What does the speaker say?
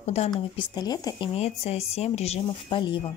У данного пистолета имеется 7 режимов полива.